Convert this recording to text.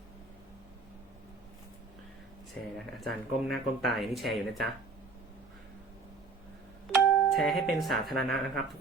แชร์นะอาจารย์ก้มหน้าก้มตาอย่างนี้แชร์อยู่นะจ๊ะ แชร์ให้เป็นสาธารณะนะครับทุก